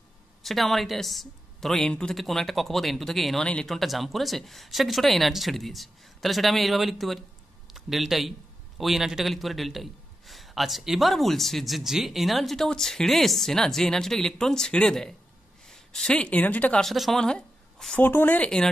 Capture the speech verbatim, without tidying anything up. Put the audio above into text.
সেটা আমার এটা এসছে। ধরো এন টু থেকে কোনো একটা কক্ষপথ এন টু থেকে এন ওয়ানে ইলেকট্রনটা জাম্প করেছে, সে কিছুটা এনার্জি ছেড়ে দিয়েছে, তাহলে সেটা আমি এইভাবে লিখতে পারি ডেল্টা ই, ওই এনার্জিটাকে লিখতে পারি ডেল্টা ই। আচ্ছা, এবার বলছে যে যে এনার্জিটা ও ছেড়ে এসছে না, যে এনার্জিটা ইলেকট্রন ছেড়ে দেয়, সেই এনার্জিটা কার সাথে সমান হয়? ফোটনের এনার্জি।